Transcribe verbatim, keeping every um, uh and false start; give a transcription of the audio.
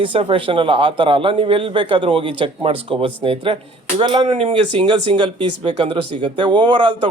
Fashion ಅಲ್ಲ, ಆ ಥರ ಅಲ್ಲ. ನೀವು ಎಲ್ಲಿ ಬೇಕಾದರೂ ಹೋಗಿ ಚೆಕ್ ಮಾಡಿಸ್ಕೋಬೋದು ಸ್ನೇಹಿತರೆ. ಇವೆಲ್ಲಾನು ನಿಮಗೆ single single piece ಬೇಕಂದ್ರೂ ಸಿಗುತ್ತೆ. Over all.